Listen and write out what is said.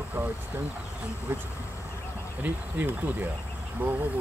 到一点半过一。你有拄著？无，我无。